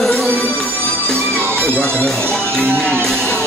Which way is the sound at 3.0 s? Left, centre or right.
Centre.